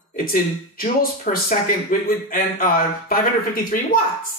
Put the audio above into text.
It's in joules per second and 553 watts.